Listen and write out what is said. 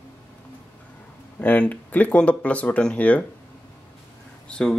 And click on the plus button here. So